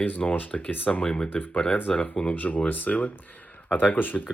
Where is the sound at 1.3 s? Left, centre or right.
Left.